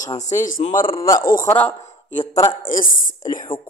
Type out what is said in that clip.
سانشيز مرة أخرى يترأس الحكومة.